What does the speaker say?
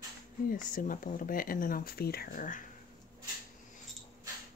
Let me just zoom up a little bit and then I'll feed her.